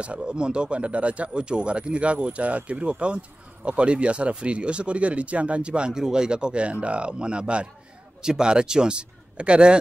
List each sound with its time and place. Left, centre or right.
0.0 s speech: right